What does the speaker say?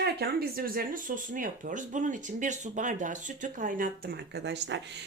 Derken biz de üzerine sosunu yapıyoruz. Bunun için bir su bardağı sütü kaynattım arkadaşlar.